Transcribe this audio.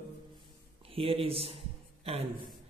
Here is N.